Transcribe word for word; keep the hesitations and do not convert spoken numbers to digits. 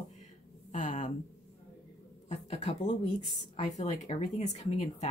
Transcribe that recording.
Um, a, a couple of weeks. I feel like everything is coming in fast.